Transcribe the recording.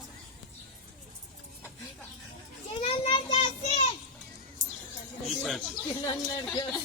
Gelenler gelsin. İyi tercih. Gelenler gelsin.